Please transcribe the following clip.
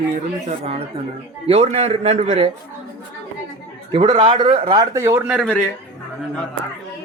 Sir రాడుతాను. ఎవరు నన్ను మరి ఇప్పుడు రాడితే ఎవరున్నారు మరి?